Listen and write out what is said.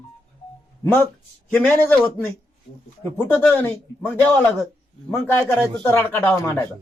मग हे मॅनेज होत नाही, हे फुटत नाही, मग द्यावा लागत. मग काय करायचं तर रडका डावा मांडायचा.